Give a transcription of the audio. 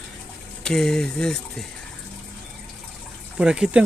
Que es este. Por aquí tengo.